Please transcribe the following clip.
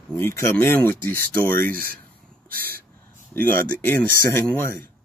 When you come in with these stories, you're going to have to end the same way.